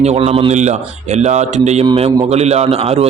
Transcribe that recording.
കൊള്ളണമെന്നില്ല. എല്ലാറ്റിന്റെയും മുകളിലാണ് ആരോഗ്യം.